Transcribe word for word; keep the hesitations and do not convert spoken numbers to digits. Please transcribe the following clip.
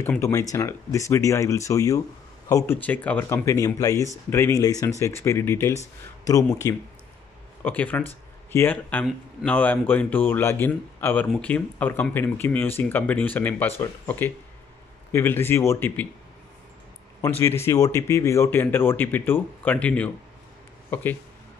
Welcome to my channel. This video I will show you how to check our company employees driving license expiry details through Muqeem. Okay friends, here I'm now I'm going to log in our Muqeem, our company Muqeem using company username password. Okay, we will receive O T P. Once we receive O T P, we go to enter O T P to continue. Okay.